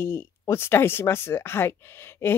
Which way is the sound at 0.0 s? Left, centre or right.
Left.